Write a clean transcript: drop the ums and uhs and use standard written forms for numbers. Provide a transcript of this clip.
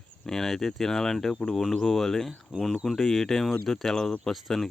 నేనైతే తినాలంటే ఇప్పుడు వండుకోవాలి. వండుకుంటే ఏ టైం వద్దో తెలవదు ప్రస్తుతానికి.